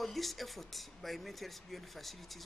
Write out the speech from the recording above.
This effort by Mental Health Beyond Facilities.